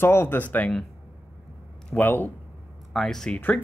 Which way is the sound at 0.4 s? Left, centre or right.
Left.